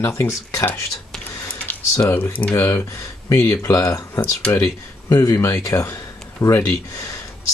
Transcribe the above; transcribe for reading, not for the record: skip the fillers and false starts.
Nothing's cached. So we can go media player, that's ready. Movie maker, ready.